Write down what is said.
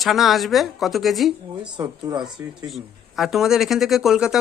ছানা আসবে কত কেজি? ওই 70-80 ঠিক নেই। আর তোমাদের এখান থেকে কলকাতা?